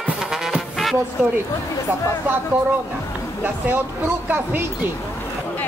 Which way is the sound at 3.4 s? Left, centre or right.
Right.